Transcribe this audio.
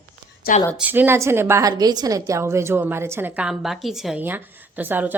ચાલો, શ્રીના છે ને બહાર ગઈ છે ને ત્યાં હવે જો મારે છે ને કામ બાકી છે અહીંયા, તો સારું.